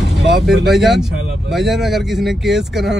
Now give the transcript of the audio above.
फिर भाईजान, भाईजान अगर किसी ने केस कराना।